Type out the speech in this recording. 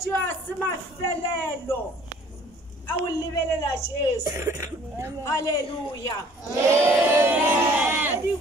Se mafelelo a go lebelela Jesu. Halleluja.